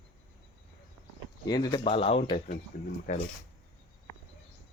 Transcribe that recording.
ఏంటంటే బాగా లావు ఉంటాయి ఫ్రెండ్స్ నిమ్మకాయలు.